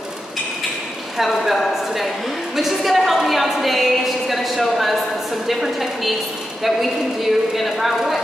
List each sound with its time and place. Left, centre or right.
1.1 s a woman's voice: centre